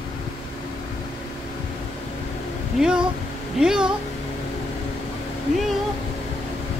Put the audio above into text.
Yeah. Yeah. Yeah.